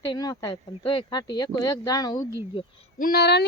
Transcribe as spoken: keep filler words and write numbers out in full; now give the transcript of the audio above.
ન થાય પણ તોય ખાટી એકો એક દાણો ઉગી ગયો ઉનાળાની.